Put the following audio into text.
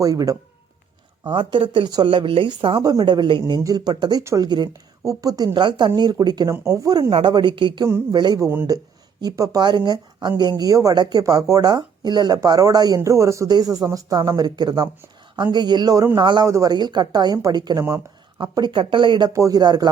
போய்விடும். ஆத்திரத்தில் சொல்லவில்லை, சாபமிடவில்லை, நெஞ்சில் பட்டதை சொல்கிறேன். உப்பு தின்றால் தண்ணீர் குடிக்கணும். ஒவ்வொரு நடவடிக்கைக்கும் விளைவு உண்டு. இப்ப பாருங்க, அங்கெங்கேயோ வடக்கே பகோடா இல்ல பரோடா என்று ஒரு சுதேச சமஸ்தானம் இருக்கிறதாம். அங்கே எல்லோரும் 4வது வரையில் கட்டாயம் படிக்கணுமாம். அப்படி கட்டளையிடப் போகிறார்களாம்.